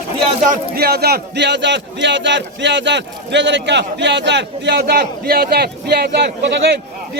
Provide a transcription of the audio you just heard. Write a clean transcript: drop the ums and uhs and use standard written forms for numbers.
2000, 2000, 2000, 2000, 2000, 2001, 2000, 2000, 2000, 2000, কত কইন?